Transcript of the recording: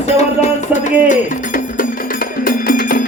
Harshavardhan Sadge.